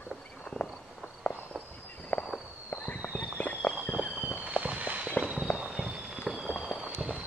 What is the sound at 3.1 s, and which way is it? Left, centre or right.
Walk, left.